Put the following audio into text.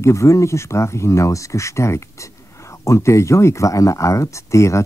Gewöhnliche Sprache hinaus gestärkt, und der Joik war eine Art derer